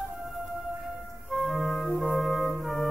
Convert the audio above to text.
(no speech)